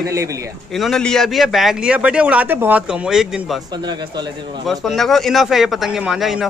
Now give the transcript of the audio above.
ले भी लिया, इन्होंने लिया भी है, बैग लिया, बट ये उड़ाते बहुत कम हो, एक दिन बस 15 अगस्त वाले दिन बस 15 का इनफ है ये पतंगे मांझा इनफ।